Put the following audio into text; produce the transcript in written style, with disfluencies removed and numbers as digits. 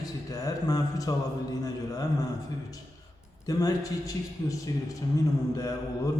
Kiçik dəyər mənfi 3 ala bildiyinə görə mənfi 3. Demək ki, 2x plus y üçün minimum dəyər olur.